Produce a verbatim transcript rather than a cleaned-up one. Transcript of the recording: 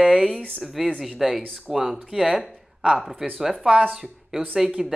dez vezes dez, quanto que é? Ah, professor, é fácil. Eu sei que